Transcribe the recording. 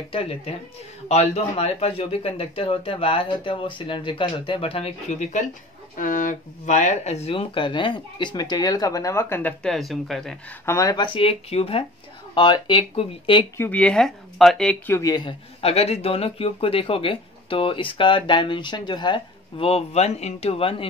Conductor लेते हैं। Although हमारे पास जो भी कंडक्टर होते हैं, वायर होते हैं, वो सिलेंड्रिकल होते हैं, बट हम एक cubical wire assume कर रहे हैं, इस मटेरियल का बना हुआ कंडक्टर एज्यूम कर रहे हैं। हमारे पास ये एक क्यूब है और एक क्यूब ये है और एक क्यूब ये है। अगर इस दोनों क्यूब को देखोगे तो इसका डायमेंशन जो है वो 1 × 1।